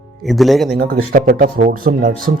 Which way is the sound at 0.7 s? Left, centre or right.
Right.